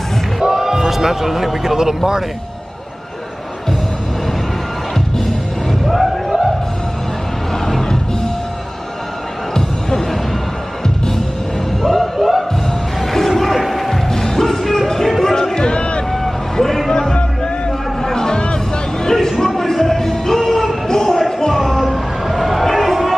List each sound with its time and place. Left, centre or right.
0.4 s speech: centre
4.9 s music: centre
9.5 s music: centre
11.8 s music: centre
13.0 s music: centre
15.5 s music: left
16.1 s vehicle: centre
17.6 s a sound: centre
19.4 s music: centre
21.7 s a sound: centre
22.7 s music: centre